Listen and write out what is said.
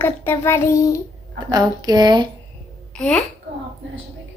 করতে পারি। ওকে। হ্যাঁ।